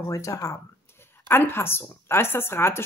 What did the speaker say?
heute haben. Anpassung, da ist das Rad des